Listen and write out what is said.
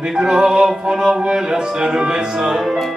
Micrófono huele a cerveza.